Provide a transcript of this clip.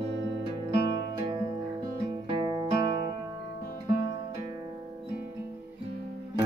(no speech)